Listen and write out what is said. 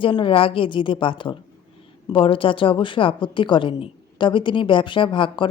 যেন রাগে জিদে পাথর। বড় চাচা অবশ্য আপত্তি করেননি, তবে তিনি ব্যবসা ভাগ করার।